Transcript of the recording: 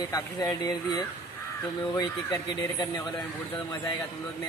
काफ़ी सारे डेयर दिए, तो मैं वो एक एक करके डेयर करने वाला हूँ। बहुत ज़्यादा मज़ा आएगा। तुम लोग ने।